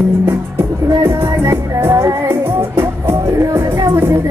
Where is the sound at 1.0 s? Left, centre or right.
Right.